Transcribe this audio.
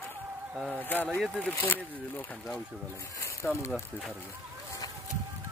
हा, झालं, येते ते फोन येते ते लोकांचा औषधाला चालूच असते सारखं.